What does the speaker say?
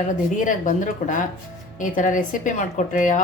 ದಿಢೀರಾಗಿ ಬಂದರೂ ಕೂಡ ಈ ಥರ ರೆಸಿಪಿ ಮಾಡಿಕೊಟ್ರೆ ಯಾವ.